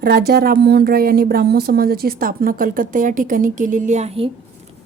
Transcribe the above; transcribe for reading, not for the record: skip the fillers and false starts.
राजा राममोहन रॉय यांनी ब्राह्मो समाजाची स्थापना कलकत्ता या ठिकाणी केलेली आहे.